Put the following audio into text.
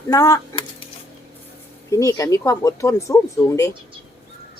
เนาะ พี่นี่ก็มีความอดทนสูงสูงเด้